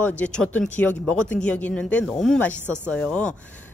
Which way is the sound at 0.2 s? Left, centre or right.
Centre.